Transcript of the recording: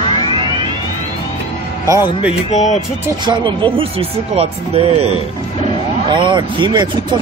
아, 근데 이거 two touch 하면 뽑을 수 있을 것 같은데. 아, 김에 two touch.